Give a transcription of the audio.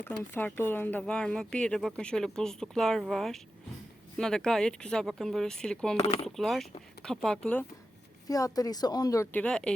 Bakalım farklı olanı da var mı? Bir de bakın şöyle buzluklar var. Bunlar da gayet güzel. Bakın böyle silikon buzluklar kapaklı. Fiyatları ise 14 lira.